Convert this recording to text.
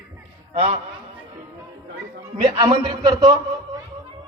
मी आमंत्रित करतो.